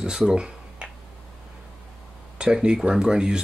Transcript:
This little technique where I'm going to use